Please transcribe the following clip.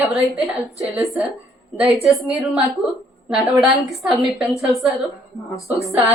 ఎవరైతే హెల్ప్ చేయలేదు సార్. దయచేసి మీరు మాకు నడవడానికి స్థలం ఇప్పించాలి సార్ ఒకసారి.